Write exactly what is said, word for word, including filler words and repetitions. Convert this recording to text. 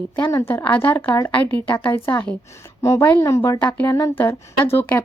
त्यानंतर आधार card I D टाकायचा आहे. मोबाईल नंबर टाकल्यानंतर जो कॅप.